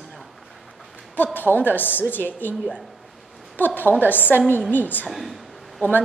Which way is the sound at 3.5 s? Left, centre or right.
Left.